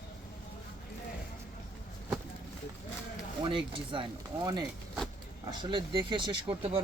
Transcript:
অনেক ডিজাইন, অনেক, আসলে দেখে শেষ করতে পারবো।